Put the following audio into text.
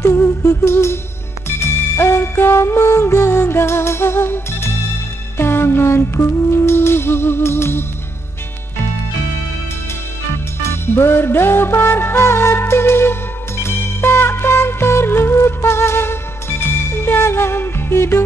Engkau menggenggam tanganku, berdebar hati takkan terlupa dalam hidup.